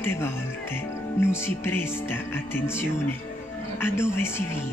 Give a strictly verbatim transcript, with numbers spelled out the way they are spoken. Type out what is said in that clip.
Volte non si presta attenzione a dove si vive.